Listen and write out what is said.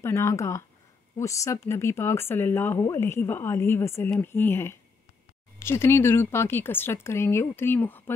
पनाहगाह, वो सब नबी पाक सल्लल्लाहु अलैहि वसल्लम ही हैं। जितनी दुरूद पाक की कसरत करेंगे उतनी मोहब्बत।